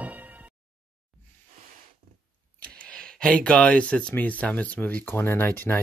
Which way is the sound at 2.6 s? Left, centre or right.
Left.